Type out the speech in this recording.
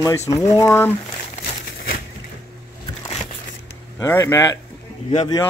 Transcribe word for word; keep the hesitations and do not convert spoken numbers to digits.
Nice and warm. All right, Matt, you have the